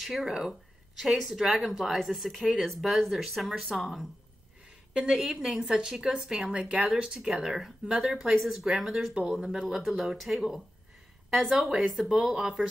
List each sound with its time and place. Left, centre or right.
0.0 s speech: centre
4.9 s speech: centre
7.4 s speech: centre